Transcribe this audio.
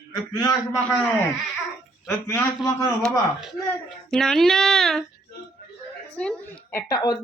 পেঁয়াজ মাখানো, পেঁয়াজ মাখানো বাবা। না না, একটা।